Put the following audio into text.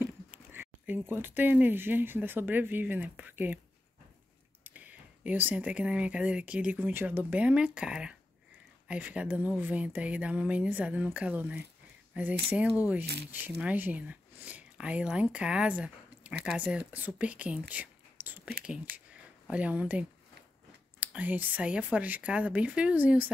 Enquanto tem energia, a gente ainda sobrevive, né? Porque eu sento aqui na minha cadeira aqui, ligo o ventilador bem na minha cara. Aí fica dando vento aí, dá uma amenizada no calor, né? Mas aí sem luz, gente, imagina. Aí lá em casa, a casa é super quente, super quente. Olha, ontem a gente saía fora de casa bem friozinho, sabe?